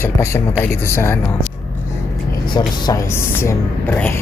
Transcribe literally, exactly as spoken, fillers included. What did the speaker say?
Pasyal-pasyal mo tayo dito sa ano, exercise, siyempre.